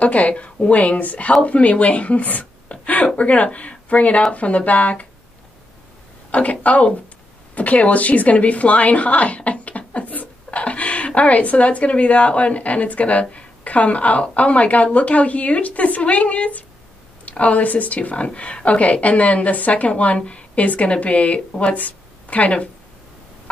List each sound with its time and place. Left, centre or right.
0.0 s speech: left
6.3 s speech: left